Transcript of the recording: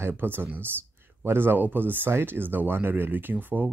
Hypotenuse. What is our opposite side is the one that we are looking for.